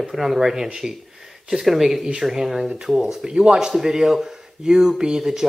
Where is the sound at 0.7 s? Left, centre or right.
Centre.